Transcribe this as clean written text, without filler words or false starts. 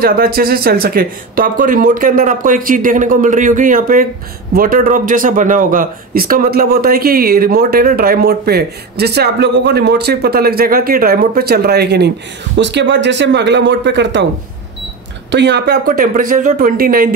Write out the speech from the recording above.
ज़्यादा अच्छे से चल सके। तो आपको रिमोट के अंदर आपको एक चीज़ देखने को मिल रही होगी, यहाँ पे एक वाटर ड्रॉप जैसा बना होगा। इसका मतलब होता है कि रिमोट है ना ड्राई मोड पे है, जिससे आप लोगों को रिमोट से भी पता लग जाएगा कि ड्राई मोड पे चल रहा है कि नहीं। उसके बाद जैसे मैं अगला मोड पे करता हूँ तो यहाँ पे आपको टेम्परेचर जो 29।